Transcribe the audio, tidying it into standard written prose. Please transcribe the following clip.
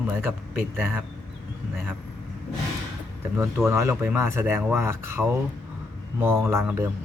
เหมือนกับปิดนะครับ จำนวนตัวน้อยลงไปมากแสดงว่าเขา มองรังเดิม